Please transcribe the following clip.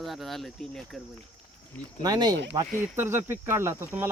हजार झालं 3 एकर मध्ये. नाही नाही, बाकी इतर जर पीक काढला तर तुम्हाला.